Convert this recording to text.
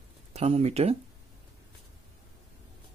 Thermometer.